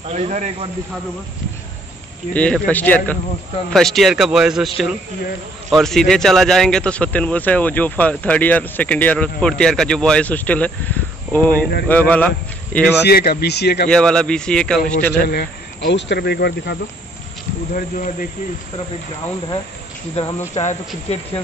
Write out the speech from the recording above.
और इधर एक बार दिखा दो बस। ये है फर्स्ट ईयर का बॉयज़ हॉस्टल। और सीधे चला जाएंगे तो सत्यन बोस है, वो जो third year, second year और फोर्थ ईयर का जो बॉयज़ हॉस्टल है वो वाला, ये BCA का ये वाला BCA का हॉस्टल है। और उस तरफ एक बार दिखा दो, उधर जो है देखिए इस तरफ एक ग्राउंड है जिधर हम लोग चाहे तो क्रिकेट खेल।